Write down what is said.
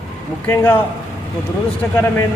ముఖ్యంగా ఒక దురదృష్టకరమైన.